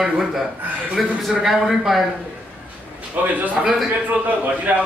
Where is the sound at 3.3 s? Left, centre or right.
Right.